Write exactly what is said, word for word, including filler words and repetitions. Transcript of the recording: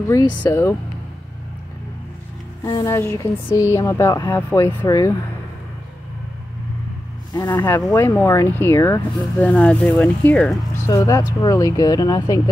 Resow. And as you can see, I'm about halfway through. And I have way more in here than I do in here. So that's really good. And I think